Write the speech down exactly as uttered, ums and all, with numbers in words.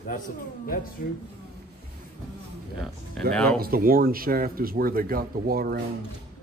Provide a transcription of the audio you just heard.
That's a, that's true. Yeah. And now That, that was the Warren Shaft is where they got the water out of.